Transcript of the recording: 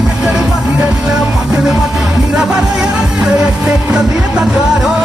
നിറപറയറ നിറയട്ടെ തന്തിര തങ്കാരോ.